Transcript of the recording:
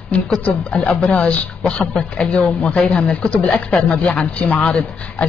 من كتب الأبراج وحظك اليوم وغيرها من الكتب الأكثر مبيعا في معارض.